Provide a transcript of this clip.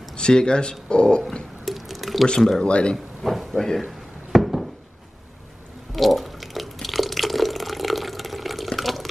See it, guys? Oh, where's some better lighting? Right here. Oh.